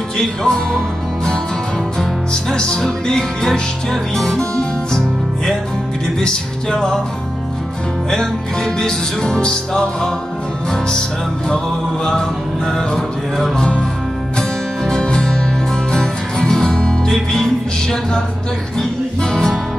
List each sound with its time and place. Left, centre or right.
0.2 s music: centre
4.4 s guitar: centre
6.1 s music: centre
8.7 s music: centre
13.6 s music: left
14.9 s music: centre